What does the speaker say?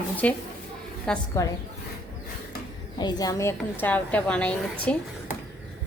বুঝে কাজ করে। আর এই যে আমি এখন চাটা বানাই নিচ্ছি।